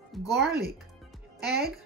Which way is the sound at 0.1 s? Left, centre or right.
Centre.